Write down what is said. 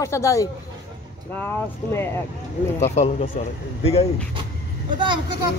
Gosta daí. Gosto mesmo. Tá falando com a senhora. Diga aí.